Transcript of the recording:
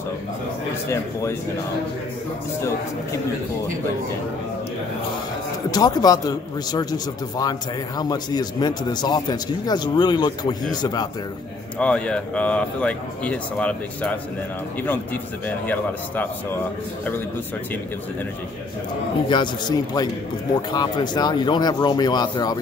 So just staying poised and still keeping your cool and playing the game. Talk about the resurgence of Devonte' and how much he has meant to this offense, because you guys really look cohesive out there. Oh, yeah. I feel like he hits a lot of big shots, and then even on the defensive end, he had a lot of stops, so that really boosts our team and gives it energy. You guys have seen play with more confidence now. You don't have Romeo out there, obviously.